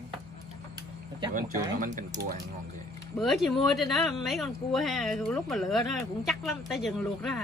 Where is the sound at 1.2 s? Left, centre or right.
Right.